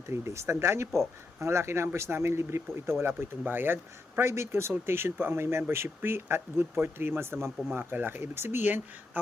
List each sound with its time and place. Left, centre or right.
0.1 s speech: right